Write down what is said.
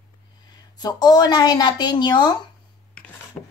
So, uunahin natin yung